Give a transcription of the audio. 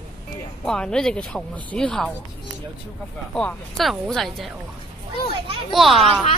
哇！呢隻叫松鼠猴。哇！真係好細隻喎。哇！